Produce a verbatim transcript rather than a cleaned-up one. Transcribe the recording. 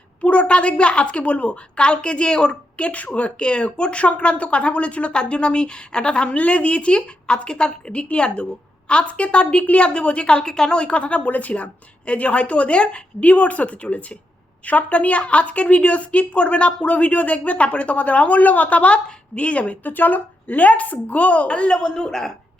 পুরোটা দেখবে। আজকে বলবো, কালকে যে ওর কেট কোর্ট সংক্রান্ত কথা বলেছিল, তার জন্য আমি একটা থাম্বনেলে দিয়েছি। আজকে তার ডিক্লিয়ার দেবো, আজকে তার ডিক্লিয়ার দেবো যে কালকে কেন ওই কথাটা বলেছিলাম যে হয়তো ওদের ডিভোর্স হতে চলেছে। সবটা নিয়ে আজকের ভিডিও স্কিপ করবে না, পুরো ভিডিও দেখবে, তারপরে তোমাদের অমূল্য মতামত দিয়ে যাবে। তো চলো, let's go. Hello বন্ধুরা।